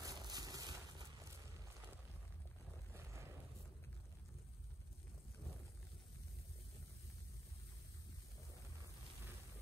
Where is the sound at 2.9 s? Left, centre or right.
Right.